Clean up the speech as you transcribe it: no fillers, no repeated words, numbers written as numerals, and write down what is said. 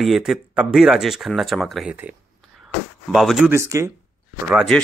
लिए थे, तब भी राजेश खन्ना चमक रहे थे। बावजूद इसके राजेश